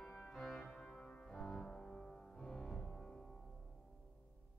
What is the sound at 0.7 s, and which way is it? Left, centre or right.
Music, left.